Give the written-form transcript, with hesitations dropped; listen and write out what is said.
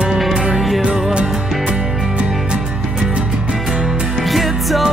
You. You told